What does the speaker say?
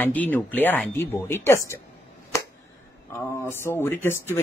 Anti nuclear antibody test. So ഒരു test.